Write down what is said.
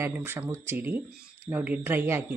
2 ನಿಮಿಷ ಮುಚ್ಚಿಡಿ. ನೋಡಿ, ಡ್ರೈ ಆಗಿದೆ.